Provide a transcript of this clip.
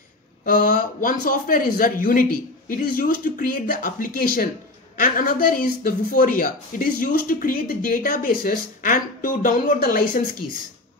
One software is that Unity. It is used to create the application. And another is the Vuforia. It is used to create the databases and to download the license keys.